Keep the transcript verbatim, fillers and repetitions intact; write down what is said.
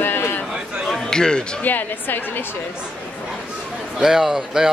Good. Yeah, they're so delicious. They are, they are.